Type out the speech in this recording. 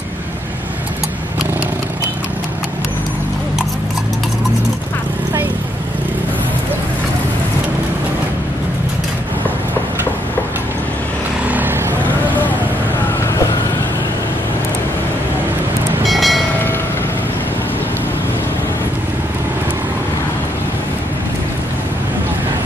ค่ะใส่